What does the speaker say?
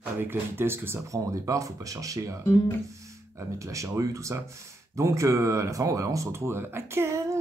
Avec la vitesse que ça prend au départ, faut pas chercher à mettre la charrue, tout ça. Donc à la fin, voilà, on se retrouve avec I can.